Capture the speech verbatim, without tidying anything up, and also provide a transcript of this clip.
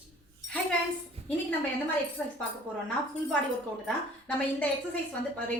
Hi friends, இன்னைக்கு நம்ம எந்த மாதிரி எக்ஸசைஸ் பார்க்க போறோம்னா full body work out தான். நம்ம இந்த எக்ஸசைஸ் வந்து.